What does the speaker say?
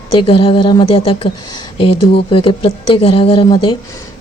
प्रत्येक घराघरामध्ये आता हे धूप वगैरे प्रत्येक घराघरामध्ये.